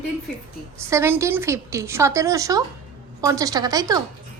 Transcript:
1750। 1750, 1750 টাকা, তাই তো?